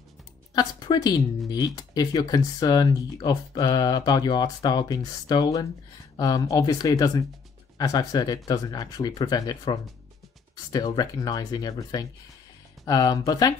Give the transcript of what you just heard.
That's pretty neat if you're concerned about your art style being stolen. Obviously, it doesn't, as I've said, it doesn't actually prevent it from still recognizing everything. But